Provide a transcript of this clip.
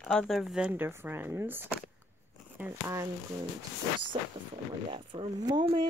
Other vendor friends. And I'm going to just set the phone like that for a moment.